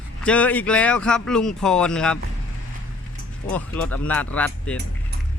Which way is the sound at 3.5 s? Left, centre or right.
Centre.